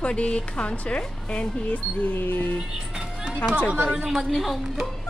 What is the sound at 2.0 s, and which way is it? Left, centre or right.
Speech, left.